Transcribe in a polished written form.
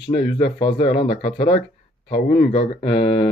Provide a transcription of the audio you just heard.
İçine yüzde fazla yalan da katarak tavuğun.